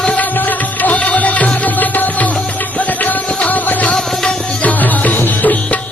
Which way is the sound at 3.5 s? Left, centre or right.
Left.